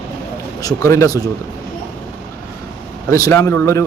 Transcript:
ശുക്റിന്റെ സുജൂദ് അത് ഇസ്ലാമിലുള്ളൊരു